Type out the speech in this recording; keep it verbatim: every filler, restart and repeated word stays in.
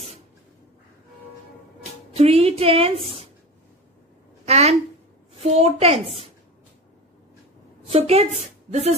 Three tens and four tens. So kids, this is